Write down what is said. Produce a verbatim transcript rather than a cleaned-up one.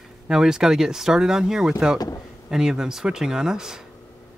Now we just gotta get started on here without any of them switching on us.